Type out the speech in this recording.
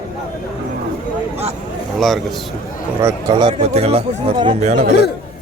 நல்லா இருக்கு, சூப்பராக கலர் பார்த்தீங்களா, அருமையான கலர்.